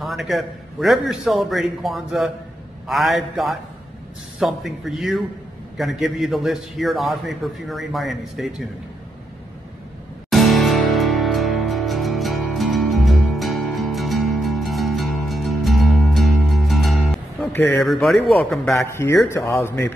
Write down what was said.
Hanukkah, whatever you're celebrating Kwanzaa, I've got something for you. Gonna give you the list here at Osme Perfumery in Miami. Stay tuned. Okay, everybody, welcome back here to Osme